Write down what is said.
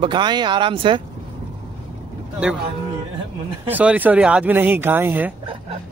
गाय आराम से देखो, सॉरी सॉरी आदमी नहीं गाय है।